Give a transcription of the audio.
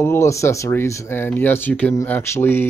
Little accessories, and yes, you can actually